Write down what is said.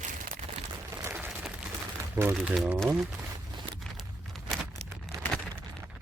부어주세요.